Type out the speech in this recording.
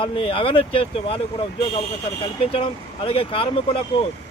వాళ్ళని అవేర్నెస్ చేస్తూ వాళ్ళు కూడా ఉద్యోగ అవకాశాలు కల్పించడం, అలాగే కార్మికులకు.